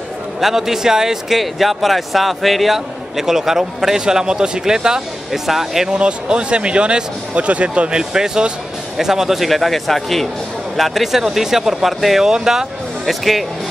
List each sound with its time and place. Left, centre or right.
0.4 s a man's voice: centre
1.4 s a man's voice: centre
5.9 s speech: right
8.0 s a man's voice: centre
9.5 s a man's voice: centre
13.0 s speech: centre